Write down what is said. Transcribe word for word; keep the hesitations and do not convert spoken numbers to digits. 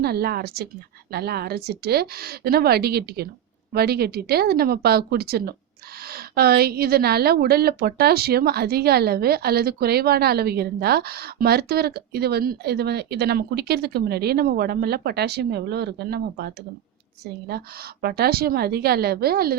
நல்லா அரைச்சிக்கங்க. நல்லா அரைச்சிட்டு இதனை வடிகட்டிக்கணும். வடிகட்டிட்டு அதை நம்ம ப குடிச்சிடணும். இதனால் உடலில் பொட்டாசியம் அதிக அளவு அல்லது குறைவான அளவு இருந்தால் மருத்துவருக்கு இது வந்து இது வந்து இதை நம்ம குடிக்கிறதுக்கு முன்னாடியே நம்ம உடம்புல பொட்டாசியம் எவ்வளோ இருக்குன்னு நம்ம பார்த்துக்கணும். சரிங்களா? பொட்டாசியம் அதிக அளவு அல்லது.